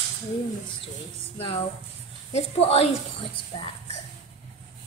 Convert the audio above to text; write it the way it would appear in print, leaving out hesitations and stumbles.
Real mysteries. Now, let's put all these parts back.